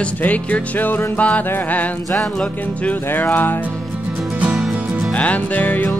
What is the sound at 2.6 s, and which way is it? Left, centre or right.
Music, left.